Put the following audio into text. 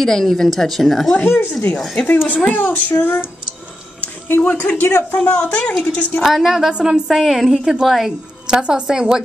Ain't even touching nothing. Well, here's the deal. If he was real, sure, he could get up from out there. He could just get up. I know, that's what I'm saying. He could, like, that's what I was saying. What